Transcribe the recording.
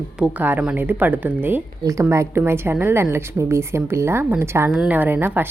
ఉప్పు కారం అనేది పడుతుంది. Welcome back to my channel Dhanalakshmi BCM పిల్ల. మన ఛానల్ని ఎవరైనా ఫస్ట్